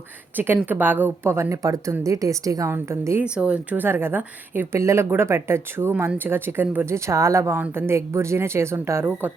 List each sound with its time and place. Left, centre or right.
0.3 s a woman's voice: right
1.3 s a woman's voice: right
2.7 s a woman's voice: right
3.2 s speech: right
3.8 s a woman's voice: right
4.7 s speech: right
6.1 s a woman's voice: right
6.8 s a woman's voice: right
7.8 s speech: right